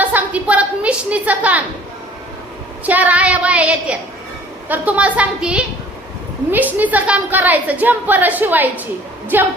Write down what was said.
सांगती परत मिशनीचं काम, चार आया बाया येत्यात तर तुम्हाला सांगती मिशनीचं काम करायचं, झंपर शिवायची.